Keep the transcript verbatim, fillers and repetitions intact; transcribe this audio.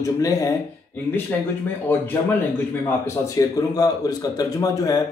जुमले हैं English language में और जर्मन लैंग्वेज में मैं आपके साथ शेयर करूंगा और इसका तर्जुमा जो है।